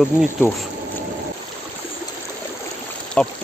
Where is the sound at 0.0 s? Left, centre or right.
Centre.